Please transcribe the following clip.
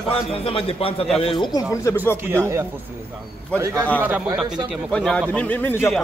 Pants, anasema je pants hata wewe. Huku mfundishe before kuja huku. Air Force ni zangu. Fanya Kitambo utapelekea Fanya aje? Mimi nisha.